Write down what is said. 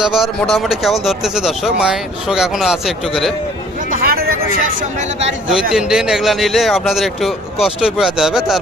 আবার মোটামুটি কেবল ধরতেছে দর্শক, মায়ের শোক এখনো আছে একটু করে। 2-3 দিন এগুলা নিলে আপনাদের একটু কষ্টই পোড়াতে হবে। তার।